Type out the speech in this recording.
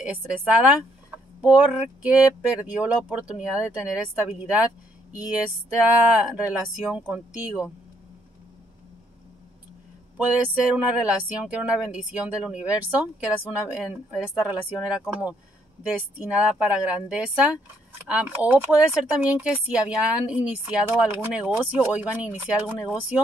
Estresada porque perdió la oportunidad de tener estabilidad y esta relación contigo. Puede ser una relación que era una bendición del universo, que esta relación era como destinada para grandeza. O puede ser también que si habían iniciado algún negocio o iban a iniciar algún negocio.